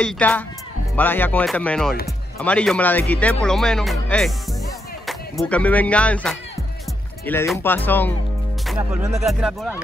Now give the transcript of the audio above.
Barajía con este menor. Amarillo, me la desquité por lo menos. Busqué mi venganza. Y le di un pasón. Mira, por menos que la tira volando.